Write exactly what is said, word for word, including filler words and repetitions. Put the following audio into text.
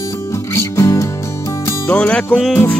Dans la confiance.